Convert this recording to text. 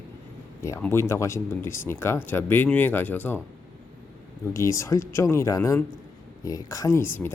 예, 안 보인다고 하시는 분도 있으니까, 자, 메뉴에 가셔서 여기 설정이라는 칸이 있습니다.